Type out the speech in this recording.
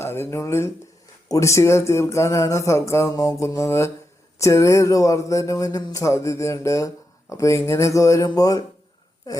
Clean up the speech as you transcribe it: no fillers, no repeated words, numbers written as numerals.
അതിനുള്ളിൽ കുടിശ്ശിക തീർക്കാനാണ് സർക്കാർ നോക്കുന്നത്. ചെറിയൊരു വർധനവിനും സാധ്യതയുണ്ട്. അപ്പോൾ ഇങ്ങനെയൊക്കെ വരുമ്പോൾ.